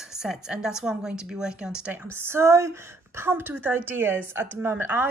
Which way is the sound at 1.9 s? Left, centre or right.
Right.